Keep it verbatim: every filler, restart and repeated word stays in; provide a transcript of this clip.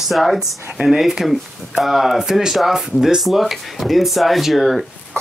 Sides, and they've com- uh, finished off this look inside your.